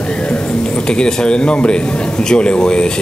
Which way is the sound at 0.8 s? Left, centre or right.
Centre.